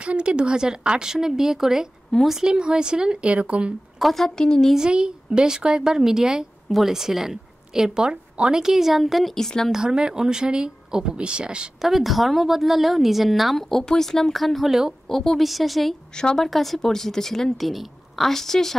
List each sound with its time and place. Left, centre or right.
0.0 s a woman's voice: right
4.0 s a woman's voice: centre
4.4 s speech: centre
4.7 s a woman's voice: right; by 9.3 s centre
9.3 s speech: centre
9.7 s speech: centre
11.8 s a woman's voice: centre
14.7 s a woman's voice: centre
15.0 s a woman's voice: centre